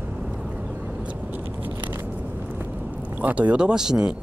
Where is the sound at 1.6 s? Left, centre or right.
Right.